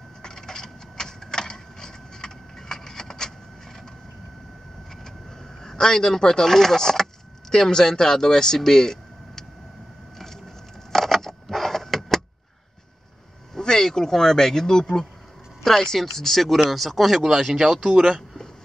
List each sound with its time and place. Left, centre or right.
0.2 s a sound: centre
5.6 s speech: centre
10.1 s a sound: centre
10.9 s vehicle: centre
13.6 s speech: centre
17.8 s speech: right